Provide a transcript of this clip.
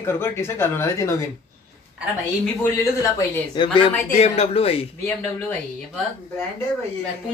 खरोखर T shirt घालून आले ती नवीन. अरे भाई, मी बोललेलो तुला पहिले, मला माहिती. BMW भाई. BMW भाई, हे बघ. ब्रँड आहे भाई.